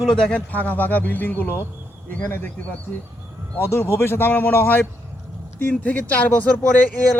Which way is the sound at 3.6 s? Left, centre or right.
Left.